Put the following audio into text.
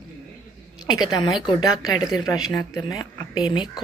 එක තමයි ගොඩක් අයට තියෙන ප්‍රශ්නයක් තමයි අපේ මේ.